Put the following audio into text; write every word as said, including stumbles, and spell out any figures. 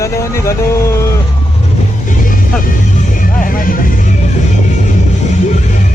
निघालो निघालो. काय आहे माहिती का?